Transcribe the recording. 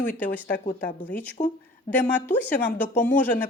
Ось таку табличку, де матуся вам допоможе не